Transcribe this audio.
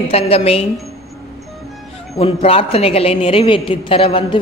தங்கமே, உன் பிரார்த்தனைகளை நிறைவேற்றித் தர வந்து.